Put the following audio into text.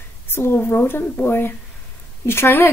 It's a little rodent boy. He's trying to